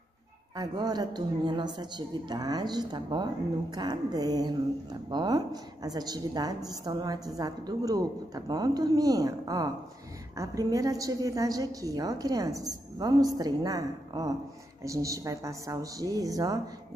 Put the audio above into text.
Agora, turminha, nossa atividade, tá bom? No caderno, tá bom? As atividades estão no WhatsApp do grupo, tá bom, turminha? Ó, a primeira atividade aqui, ó, crianças, vamos treinar? Ó, a gente vai passar os giz, ó.